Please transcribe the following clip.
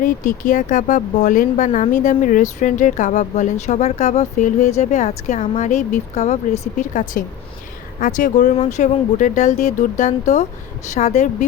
টিকিয়া কাবাব বলেন বা নামি দামি রেস্টুরেন্টের কাবাব বলেন, সবার কাবাব ফেল হয়ে যাবে আজকে আমার এই বিফ কাবাব রেসিপির কাছে। আজকে গরুর মাংস এবং বুটের ডাল দিয়ে দুর্দান্ত স্বাদের বিফ।